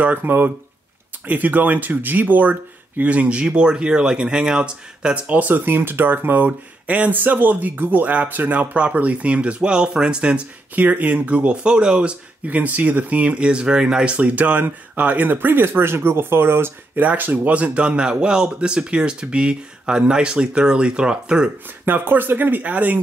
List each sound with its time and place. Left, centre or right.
0.0 s speech: right; by 10.4 s centre
10.8 s speech: right
12.4 s speech: right
15.3 s speech: right
17.0 s speech: right; by 21.5 s centre
21.8 s speech: right